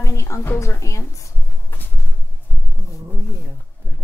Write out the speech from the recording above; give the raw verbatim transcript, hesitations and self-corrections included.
Any uncles or aunts? Oh, yeah. But